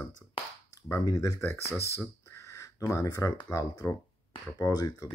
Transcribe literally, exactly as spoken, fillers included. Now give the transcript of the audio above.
Bambini del Texas. Domani, fra l'altro, a proposito di